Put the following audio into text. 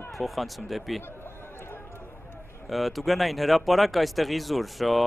Փոխանցում դեպի տուգանային հրապարակ, այստեղ իզուր։